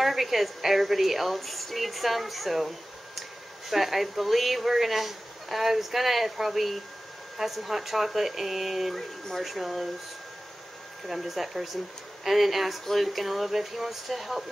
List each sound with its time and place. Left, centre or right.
0.0 s a woman's voice: centre
3.7 s a woman's voice: centre
11.1 s a woman's voice: centre